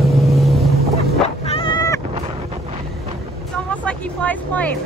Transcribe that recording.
It's almost like he flies planes.